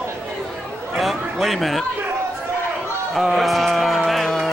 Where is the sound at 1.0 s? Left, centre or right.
Centre.